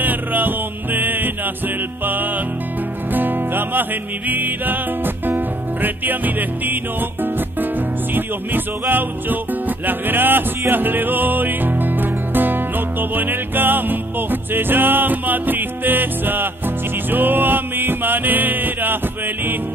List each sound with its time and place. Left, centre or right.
0.0 s music: right